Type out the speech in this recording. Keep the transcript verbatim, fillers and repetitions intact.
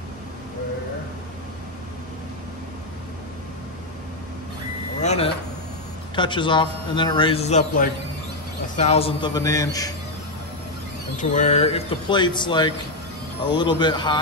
Where I run it, touches off, and then it raises up like a thousandth of an inch, and to where if the plate's like a little bit high.